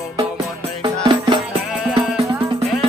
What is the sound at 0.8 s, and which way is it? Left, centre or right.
Music, centre.